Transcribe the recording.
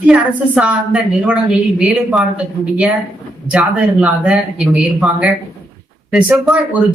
அரசு சார்ந்த நிறுவனங்களில் வேலை பார்க்கக்கூடிய ஜாதகர்களாக இவங்க இருப்பாங்க. இந்த செவ்வாய் ஒரு